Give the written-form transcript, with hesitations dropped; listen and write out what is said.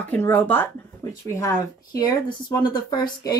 Rockin' Robot, which we have here. This is one of the first games.